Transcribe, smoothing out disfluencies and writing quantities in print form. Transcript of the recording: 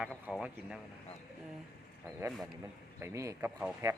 กับข้าวมากินนะนะครับ เออ เผอิญบัดนี้มันไปมีกับข้าวแพ็ค